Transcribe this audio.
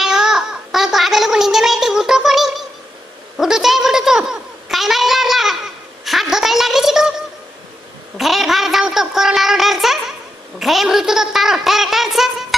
आयो, पण तू आबे लगू निंदे माईती उठो कोनी। उठू चाहे उठू तू। काय मारे लार लार हात धोताई लागरी छी तू। घरेर बाहर जाऊं तो कोरोनारो डर छ, घरेम रूचू तो तारो टर टर छ।